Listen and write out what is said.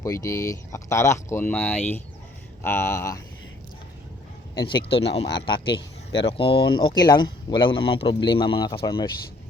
Pwede aktara kung may insekto na umaatake. Pero kung okay lang, wala namang problema mga ka-farmers.